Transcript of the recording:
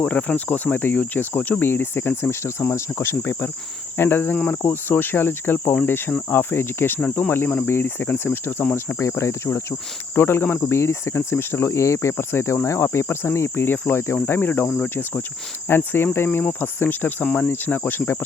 Reference కోసం అయితే use చేసుకోవచ్చు. BEd second semester సంబంధించిన question paper. And అదేవిధంగా మనకు sociological foundation of education అంటూ మళ్ళీ మనం BEd second semester సంబంధించిన పేపర్ అయితే చూడొచ్చు. టోటల్గా మనకు బీఈడి సెకండ్ సెమిస్టర్లో ఏ ఏ పేపర్స్ అయితే ఉన్నాయో ఆ పేపర్స్ అన్ని ఈ పీడిఎఫ్లో అయితే ఉంటాయి, మీరు డౌన్లోడ్ చేసుకోవచ్చు. And same time మేము ఫస్ట్ సెమిస్టర్కి సంబంధించిన క్వశ్చన్ పేపర్స్.